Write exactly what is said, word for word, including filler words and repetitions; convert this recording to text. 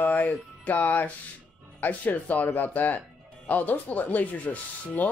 Gosh. I should have thought about that. Oh, those lasers are slow.